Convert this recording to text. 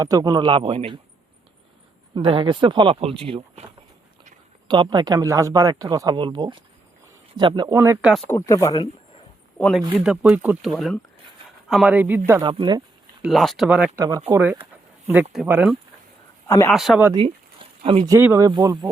তাতেও কোনো লাভ হয় নাই, দেখা গেছে ফলাফল জিরো। তো আপনাকে আমি লাস্টবার একটা কথা বলবো যে আপনি অনেক কাজ করতে পারেন, অনেক বিদ্যা প্রয়োগ করতে পারেন, আমার এই বিদ্যাটা আপনি লাস্টবার একটাবার করে দেখতে পারেন। আমি আশাবাদী, আমি যেইভাবে বলবো।